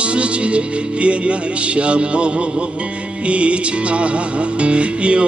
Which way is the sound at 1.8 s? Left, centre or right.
Right.